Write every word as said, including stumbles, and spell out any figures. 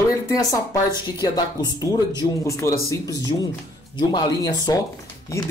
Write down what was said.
Ele tem essa parte aqui que é da costura, de uma costura simples, de, um, de uma linha só. E